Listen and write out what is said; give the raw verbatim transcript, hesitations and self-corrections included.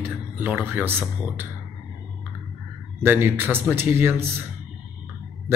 A lot of your support. They need truss materials.